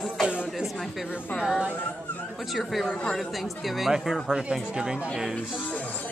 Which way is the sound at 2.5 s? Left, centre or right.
Centre.